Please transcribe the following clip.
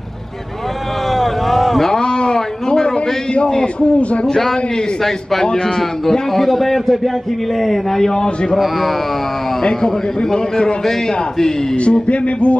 No, il numero 20, oh, scusa, numero 20. Gianni, Stai sbagliando. Oggi sì. Bianchi Roberto e Bianchi Milena, io oggi proprio. Ah, ecco perché prima numero 20. Su BMW.